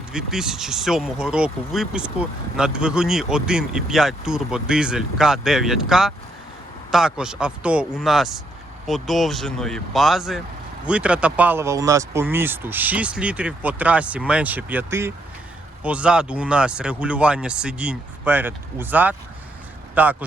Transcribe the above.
2007 року випуску на двигуні 1,5 турбодизель К9К. Також авто у нас подовженої бази. Витрата палива у нас по місту 6 літрів, по трасі менше 5. Позаду у нас регулювання сидінь вперед узад. Також